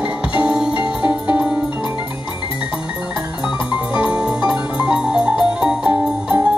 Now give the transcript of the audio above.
(no speech)